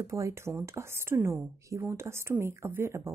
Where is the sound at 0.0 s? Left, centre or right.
Right.